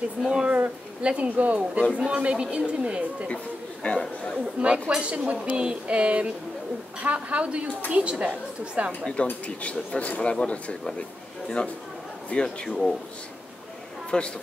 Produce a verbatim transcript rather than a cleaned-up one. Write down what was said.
Is more letting go, that Well, is more maybe intimate. If, yeah. My question would be, um, how, how do you teach that to somebody? You don't teach that. First of all, I want to say, you know, virtuose. First of